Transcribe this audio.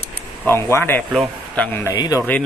Còn quá đẹp luôn, trần nỉ đồ rin.